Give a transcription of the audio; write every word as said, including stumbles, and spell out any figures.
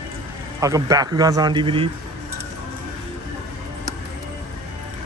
How come Bakugan's on D V D?